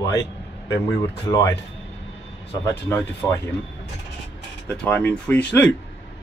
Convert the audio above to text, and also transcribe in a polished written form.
Way, then we would collide. So I've had to notify him that I'm in free slew.